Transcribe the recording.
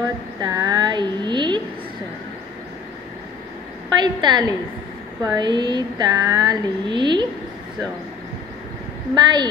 27, 45, 45, 22.